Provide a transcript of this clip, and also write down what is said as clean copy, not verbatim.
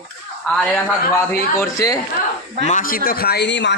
আর এরা সব ধোয়াধুয়ি করছে। মাসি তো খায়নি।